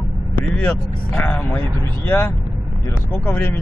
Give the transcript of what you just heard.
Привет, мои друзья. Ира, сколько времени?